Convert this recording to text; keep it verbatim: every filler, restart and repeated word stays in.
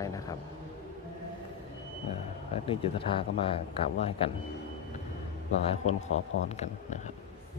นะครับ พระนิจิตศรัทธาก็มากราบไหว้กัน หลายคนขอพรกันนะครับ